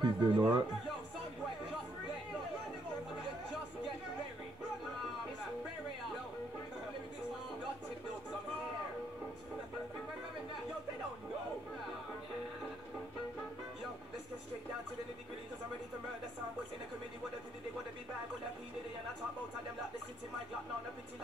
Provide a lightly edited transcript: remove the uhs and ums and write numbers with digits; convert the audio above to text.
He's doing alright. Yo, some boy just dead. You just get buried. It's burial. Yo, dirty dogs, I'm here. Yo, they don't know. Yo, let's get straight down to the nitty gritty, cause I'm ready for murder. Sound boys in the committee, what a pity, they wanna be bad, well, P Diddy, and I talk about them like the city, my Glock, not the pity.